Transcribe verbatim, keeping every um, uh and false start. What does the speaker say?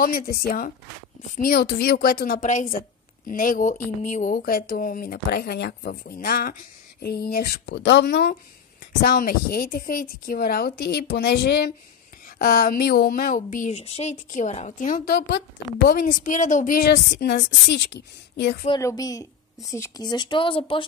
Спомняте си, а? В миналото видео, което направих за него и Мило, което ми направиха някаква война или нещо подобно. Само ме хейтеха и такива работи, и понеже а, Мило ме обиждаше и такива работи. Но този път Боби не спира да обижда на всички и да хвърля обиди всички. Защо започна?